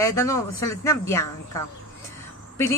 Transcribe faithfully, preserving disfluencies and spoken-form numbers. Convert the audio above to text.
Sedano, insalatina bianca.